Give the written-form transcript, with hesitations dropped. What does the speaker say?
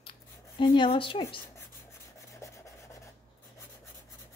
And yellow stripes.